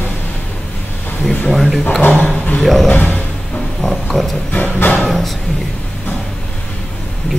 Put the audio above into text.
ये पॉइंट कम ज़्यादा आप कर सकते हैं अपने लिहाज से। ये।